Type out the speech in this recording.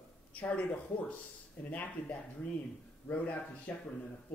Chartered a horse and enacted that dream, rode out to Chephren on a